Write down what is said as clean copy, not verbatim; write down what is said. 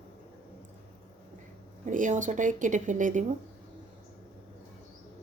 আর এই অংশটাকে কেটে ফেলে দিব।